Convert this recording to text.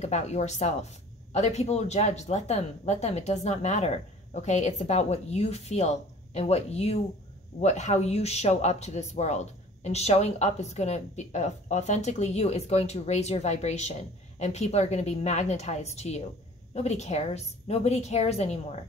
About yourself. Other people will judge. Let them. Let them. It does not matter. Okay? It's about what you feel and how you show up to this world. And showing up is going to be authentically you is going to raise your vibration, and people are going to be magnetized to you. Nobody cares. Nobody cares anymore.